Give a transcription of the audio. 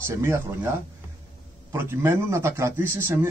Σε μία χρονιά, προκειμένου να τα κρατήσει.